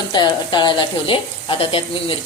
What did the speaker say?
तळायला ठेवले. आता त्यात मी मिरची.